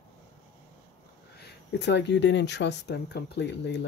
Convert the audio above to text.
It's like you didn't trust them completely.